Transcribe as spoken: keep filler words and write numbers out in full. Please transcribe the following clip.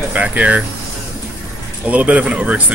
Back air. A little bit of an overextension.